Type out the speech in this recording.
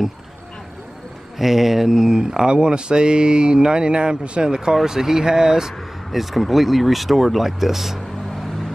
And I want to say 99% of the cars that he has is completely restored like this.